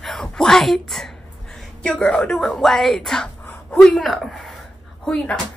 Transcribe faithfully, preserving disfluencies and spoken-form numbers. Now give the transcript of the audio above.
What? Your girl doing what? Who you know? Who you know?